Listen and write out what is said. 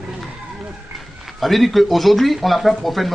Ça veut dire qu'aujourd'hui, on l'appelle prophète, mais